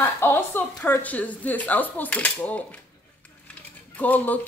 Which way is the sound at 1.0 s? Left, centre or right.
Centre.